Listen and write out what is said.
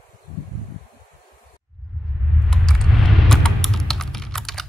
(no speech)